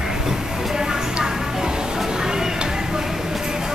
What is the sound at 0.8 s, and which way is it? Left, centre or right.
Music, centre.